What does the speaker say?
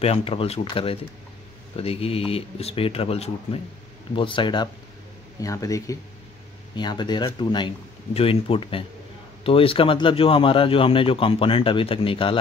पे हम trouble shoot कर रहे थे। तो देखिए ये इस पर ट्रबल शूट में बोथ साइड आप यहाँ पे देखिए, यहाँ पे दे रहा है 29 जो इनपुट में। तो इसका मतलब जो हमारा जो हमने जो कंपोनेंट अभी तक निकाला।